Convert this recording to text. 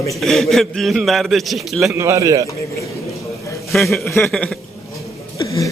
Düğünlerde çekilen var ya.